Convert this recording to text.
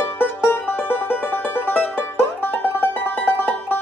(no speech)